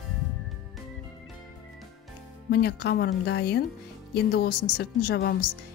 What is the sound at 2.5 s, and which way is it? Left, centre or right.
Speech, left.